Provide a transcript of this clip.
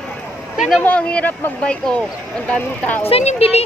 Tingnan mo, ang hirap magbike, oh. Ang daming tao. Saan yung bili?